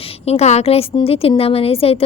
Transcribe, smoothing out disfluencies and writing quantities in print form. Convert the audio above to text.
ఇంకా ఆకలేస్తుంది తిందామనేసి అయితే.